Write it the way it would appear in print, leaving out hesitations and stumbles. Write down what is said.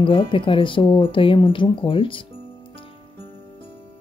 Pe care să o tăiem într-un colț.